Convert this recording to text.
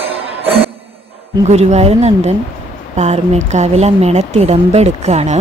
ഗുരുവായൂർ നന്ദൻ പാറമേക്കാവിൽ അമ്മയുടെ തിടമ്പെടുക്കുകയാണ്.